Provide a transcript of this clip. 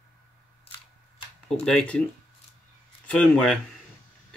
Updating firmware.